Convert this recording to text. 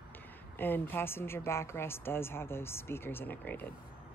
And passenger backrest does have those speakers integrated.